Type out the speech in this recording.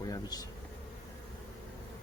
Pojawić.